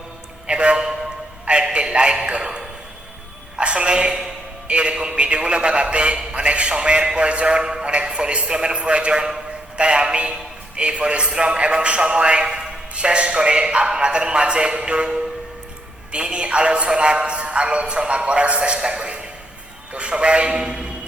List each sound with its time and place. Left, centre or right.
0.4 s a man's voice: right
3.6 s a man's voice: right